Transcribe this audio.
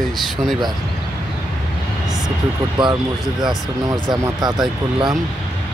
এই শনিবার supreme court bar মসজিদে আসর নামাজ জামাত আদায় করলাম।